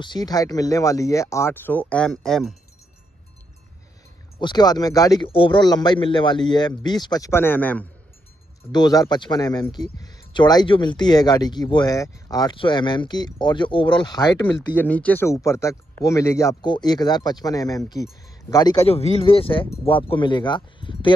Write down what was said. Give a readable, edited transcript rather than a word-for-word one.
Seat height मिलने वाली है 800 mm। उसके बाद में गाड़ी की ओवरऑल लंबाई मिलने वाली है 2055 mm, 2055 mm की। चौड़ाई जो मिलती है गाड़ी की वो है 800 mm की, और जो ओवरऑल हाइट मिलती है नीचे से ऊपर तक वो मिलेगी आपको 1055 mm की। गाड़ी का जो व्हील बेस है वो आपको मिलेगा।